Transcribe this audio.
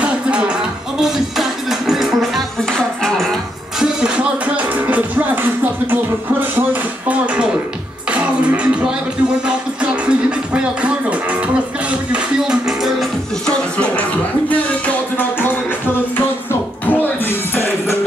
I'm only stacking this paper to act respectable. Take the car crash into the trash receptacles with credit cards and barcodes. Hollywood you drive and do an office job so you can pay a car note. Or a skylar in your field who can barely keep the sharks go. We can't indulge in our calling until it's done, so boy, these days.